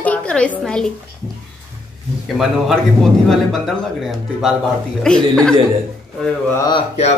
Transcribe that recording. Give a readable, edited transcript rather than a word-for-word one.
ठीक करो स्माइली। ये मनोहर के पोती वाले बंदर लग रहे हैं हम तो, बाल भारती है। ले लीजिए। अरे वाह क्या।